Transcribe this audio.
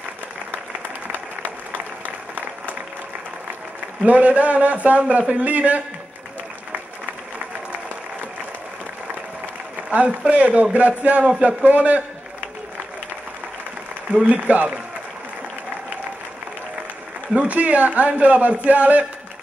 Loredana Sandra Felline. Alfredo Graziano Fiaccone. Lulliccato. Lucia Angela Parziale.